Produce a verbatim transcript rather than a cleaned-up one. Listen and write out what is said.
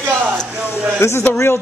This is the real.